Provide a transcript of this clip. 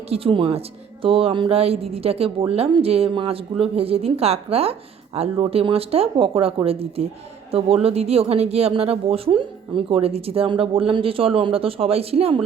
কিছু মাছ। তো আমরা এই দিদিটাকে বললাম যে মাছগুলো ভেজে দিন, কাঁকড়া আর লোটে মাছটা পকোড়া করে দিতে। তো বললো দিদি ওখানে গিয়ে আপনারা বসুন, আমি করে দিচ্ছি। তো আমরা বললাম যে চলো, আমরা তো সবাই ছিলাম।